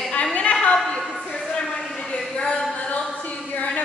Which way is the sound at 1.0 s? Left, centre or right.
Centre.